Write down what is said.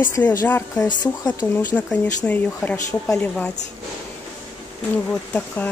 Если жарко и сухо, то нужно, конечно, ее хорошо поливать. Ну вот такая.